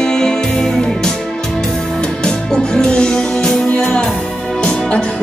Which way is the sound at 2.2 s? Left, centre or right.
Centre.